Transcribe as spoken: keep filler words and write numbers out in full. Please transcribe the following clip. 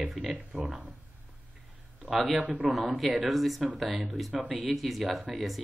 Definite pronoun. तो आगे आपके प्रोनाउन के एरर्स इसमें बताएं तो इसमें आपने ये चीज़ याद रखना है, जैसे।